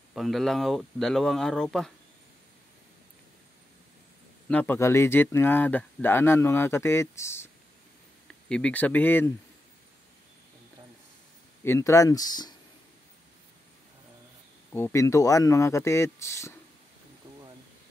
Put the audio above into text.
Pang dalawang araw pa. Napaka-legit nga daanan mga ka-TH. Ibig sabihin, entrance o pintuan mga ka-TH.